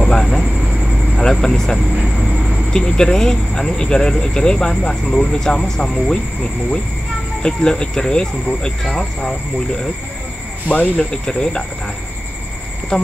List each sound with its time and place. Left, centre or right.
0.0 s speech: centre
2.0 s speech: centre
2.7 s speech: centre
7.4 s speech: centre
11.0 s speech: centre
12.9 s speech: centre